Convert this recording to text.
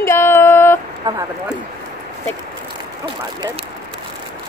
Go! I'm having one. Take. Oh my god.